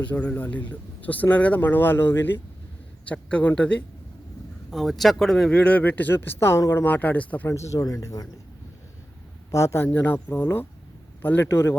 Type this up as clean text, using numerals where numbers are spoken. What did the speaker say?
చూడండి వాళ్ళ ఇల్లు చూస్తున్నారు కదా, మనవాళ్ళు లోగిలి చక్కగా ఉంటుంది. వచ్చాక కూడా మేము వీడియో పెట్టి చూపిస్తాం, ఆమెను కూడా మాట్లాడిస్తా ఫ్రెండ్స్. చూడండి ఇవ్వండి, పాత అంజనాపురంలో పల్లెటూరి.